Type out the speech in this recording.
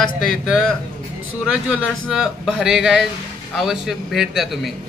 असतं इथं. सूरज ज्वेलर्स भारी काय, अवश्य भेट द्या तुम्ही.